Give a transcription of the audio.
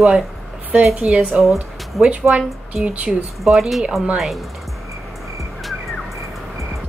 You are 30 years old, which one do you choose, body or mind?